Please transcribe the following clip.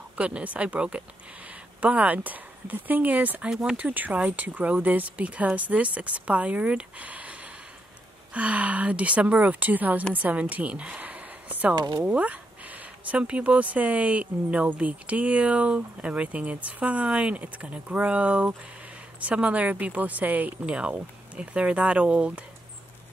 Goodness, I broke it. But the thing is, I want to try to grow this because this expired December of 2017. So some people say no big deal, everything is fine, it's gonna grow. Some other people say no, if they're that old,